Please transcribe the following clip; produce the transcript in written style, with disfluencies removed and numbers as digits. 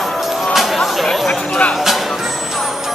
같이 돌아.